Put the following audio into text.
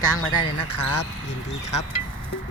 กลางมาได้เลยนะครับ ยินดีครับ